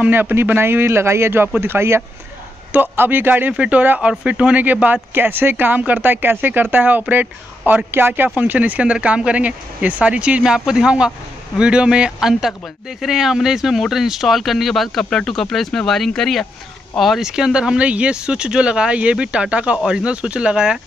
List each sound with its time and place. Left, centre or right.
0.1 s a man's voice: right; by 20.8 s centre